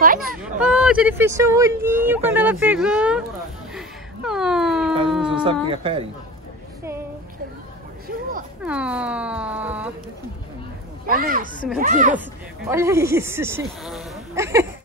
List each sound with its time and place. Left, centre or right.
0.0 s speech: right
0.6 s speech: centre
3.7 s a sound: centre
5.3 s speech: centre
8.6 s speech: centre
11.1 s speech: right
12.6 s speech: centre